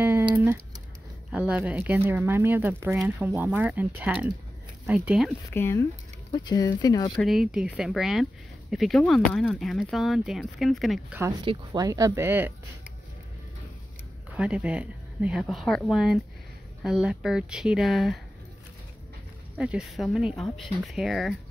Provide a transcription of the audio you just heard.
I love it. Again, they remind me of the brand from Walmart, and 10 by Danskin, which is, you know, a pretty decent brand. If you go online on Amazon, Danskin's gonna cost you quite a bit. Quite a bit. They have a heart one, a leopard, cheetah. There's just so many options here.